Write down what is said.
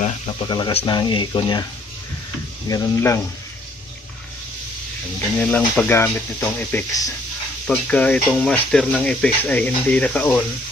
Napakalakas na ang echo niya. Ganun lang. Ganyan lang paggamit nitong effects. Pagka itong master ng effects ay hindi naka-on,